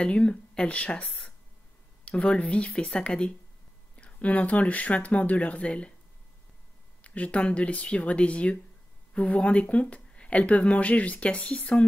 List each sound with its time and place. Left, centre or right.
0.0 s speech: left
1.0 s speech: centre
2.0 s speech: left
7.0 s speech: left